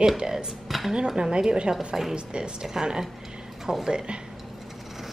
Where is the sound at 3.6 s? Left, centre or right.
Centre.